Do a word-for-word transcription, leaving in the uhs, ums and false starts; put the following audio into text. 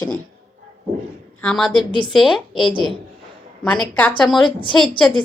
আমাদের দিছে এই যে মানে কাঁচামরিচ ছেঁচা দিছে।